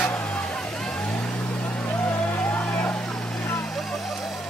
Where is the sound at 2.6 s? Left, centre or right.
Left.